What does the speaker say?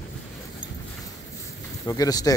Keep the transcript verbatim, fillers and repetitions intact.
Go get a stick.